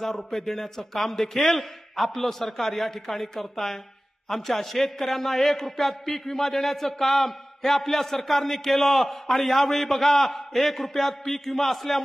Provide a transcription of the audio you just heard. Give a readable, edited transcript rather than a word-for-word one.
रुपये देण्याचं काम देखील आपलं सरकार या ठिकाणी करताय. आमच्या शेतकऱ्यांना 1 रुपयात पीक विमा देण्याचं काम हे आपल्या सरकारने केलं आणि यावेळी बघा, 1 रुपयात पीक विमा असल्यामुळे.